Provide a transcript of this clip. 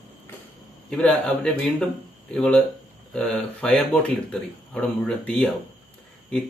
അവരെ വീണ്ടും ഇവള് ഫയർ ബോട്ടിൽ എടുത്തെറിയും. അവിടെ മുഴുവൻ തീയാവും. ഈ